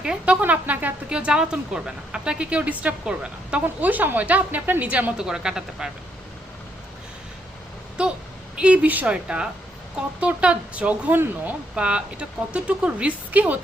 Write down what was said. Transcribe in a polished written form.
তখন আপনাকে আর তো কেউ জ্বালাতন করবে না, আপনাকে কেউ ডিস্টার্ব করবে না। তখন ওই সময়টা আপনি আপনার নিজের মতো করে কাটাতে পারবেন। তো এই বিষয়টা কতটা জঘন্য বা এটা কতটুকু রিস্কি হতে